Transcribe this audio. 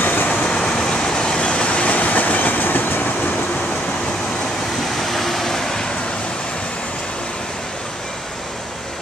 (no speech)